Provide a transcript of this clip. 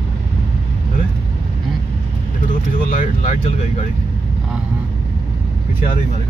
अरे देखो देखो पीछे को लाइट जल गई गाड़ी। हाँ पीछे आ रही हमारे।